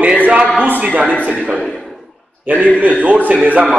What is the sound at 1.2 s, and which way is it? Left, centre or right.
Speech, right.